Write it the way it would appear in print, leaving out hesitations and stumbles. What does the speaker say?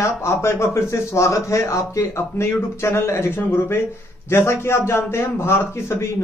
आपका एक बार फिर से स्वागत है आपके अपने YouTube channel education गुरु पे। जैसा कि आप जानते हैं, हम भारत की सभी।